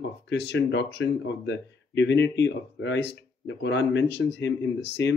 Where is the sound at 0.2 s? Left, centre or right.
Left.